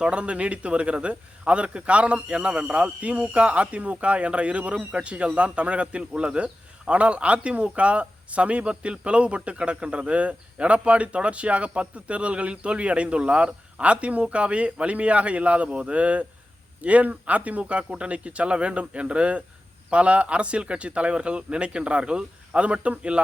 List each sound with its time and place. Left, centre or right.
0.0 s a man's voice: right